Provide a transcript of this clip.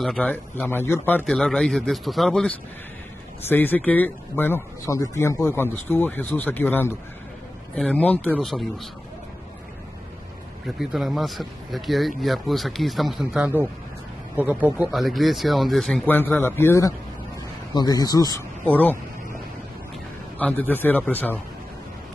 La mayor parte de las raíces de estos árboles se dice que, bueno, son del tiempo de cuando estuvo Jesús aquí orando en el Monte de los Olivos. Repito nada más, aquí ya pues aquí estamos entrando poco a poco a la iglesia donde se encuentra la piedra donde Jesús oró antes de ser apresado.